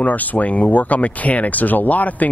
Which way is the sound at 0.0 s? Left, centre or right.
Left.